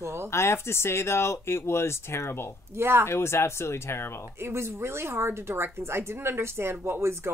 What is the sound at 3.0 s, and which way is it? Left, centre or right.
Speech, left.